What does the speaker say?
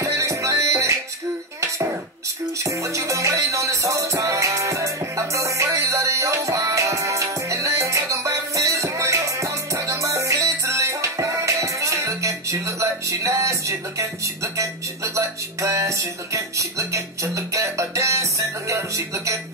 Can't explain it. What you been waiting on this whole time? I blow the brains out of your mind. And I ain't talking about physically, I'm talking about mentally. She looking, she look like she nasty. She looking, she looking, she look like she classy. She looking, she looking, she look at her dancing. Look at her, she looking.